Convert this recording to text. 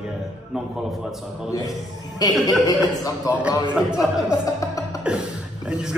Non-qualified psychologist. Yeah. Sometimes. And you just